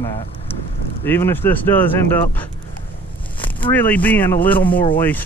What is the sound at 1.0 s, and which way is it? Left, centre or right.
Speech, centre.